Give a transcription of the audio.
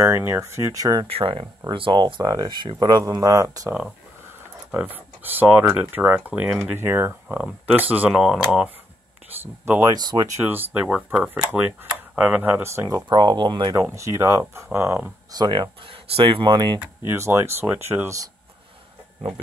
Very near future, try and resolve that issue. But other than that, I've soldered it directly into here. This is an on-off. Just the light switches, they work perfectly. I haven't had a single problem. They don't heat up. So yeah, save money, use light switches. No big.